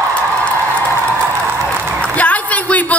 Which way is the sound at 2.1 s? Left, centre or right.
Left.